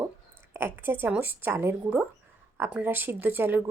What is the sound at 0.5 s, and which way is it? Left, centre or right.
Speech, right.